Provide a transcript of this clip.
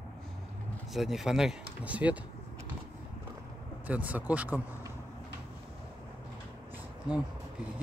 Задний фонарь на свет. Тент с окошком. С окном впереди.